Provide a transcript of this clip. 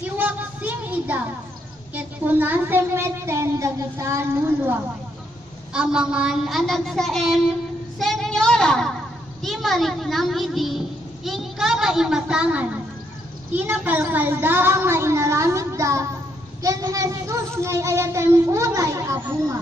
Iwaksim ida, ket punasem metten dagita luluam. Amangan a nagsaem, Senyora, ti mariknam idi, inka maimatangan. Ti nakalkaldaang nga inaramidda ken Jesus nga ay-ayatem unay a bunga.